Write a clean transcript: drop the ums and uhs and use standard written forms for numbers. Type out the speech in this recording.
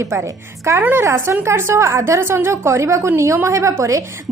ପାରେ, କାରଣ ration card ସହ ଆଧାର ସଂଯୋଗ କରିବାକୁ ନିୟମ ହେବା ପରେ।